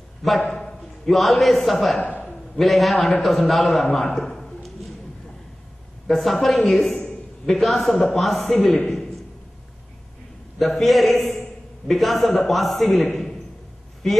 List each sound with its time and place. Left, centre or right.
0.4 s a man's voice: centre
6.0 s a man's voice: centre
8.5 s a man's voice: centre
10.6 s a man's voice: centre